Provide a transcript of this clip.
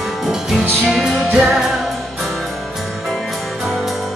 Will beat you down.